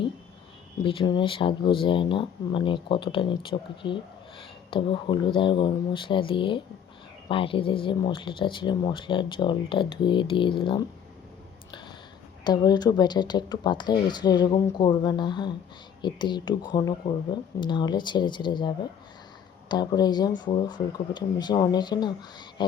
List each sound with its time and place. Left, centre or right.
0.9 s speech: centre
12.5 s speech: centre